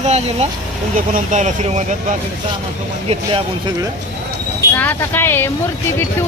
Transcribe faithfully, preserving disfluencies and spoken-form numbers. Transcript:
राजेला तुमच्या पूनम ताईला श्रीमंतात बाकी सामान सामान घेतले आपण सगळं. आता काय आहे, मूर्ती बी ठेवू.